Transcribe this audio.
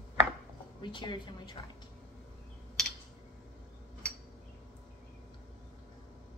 We cheers and we try.